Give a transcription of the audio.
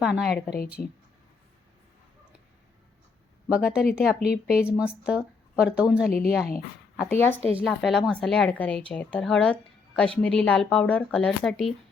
पानं ॲड करायची. बघा, तर इथे आपली पेज मस्त परतवून झालेली आहे. आता या स्टेजला आपल्याला मसाले ॲड करायचे आहेत. तर हळद, काश्मीरी लाल पावडर कलरसाठी.